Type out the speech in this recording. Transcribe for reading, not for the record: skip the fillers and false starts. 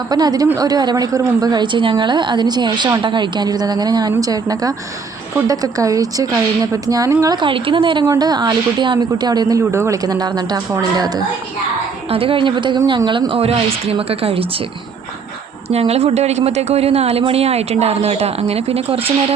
അപ്പം അതിനും ഒരു അരമണിക്കൂർ മുമ്പ് കഴിച്ച് ഞങ്ങൾ അതിന് ശേഷം ഉണ്ടാ കഴിക്കാനിരുന്നത്. അങ്ങനെ ഞാനും ചേട്ടനൊക്കെ ഫുഡൊക്കെ കഴിച്ച് കഴിഞ്ഞപ്പോൾ ഞാൻ നിങ്ങൾ കഴിക്കുന്ന നേരം കൊണ്ട് ആലിക്കുട്ടി ആമിക്കുട്ടി അവിടെ നിന്ന് ലുഡോ കളിക്കുന്നുണ്ടായിരുന്നു കേട്ടോ ആ ഫോണിന്റെ അകത്ത്. അത് കഴിഞ്ഞപ്പോഴത്തേക്കും ഞങ്ങളും ഓരോ ഐസ്ക്രീമൊക്കെ കഴിച്ച് ഞങ്ങൾ ഫുഡ് കഴിക്കുമ്പോഴത്തേക്കും ഒരു 4 മണിയായിട്ടുണ്ടായിരുന്നു കേട്ടോ. അങ്ങനെ പിന്നെ കുറച്ച് നേരം.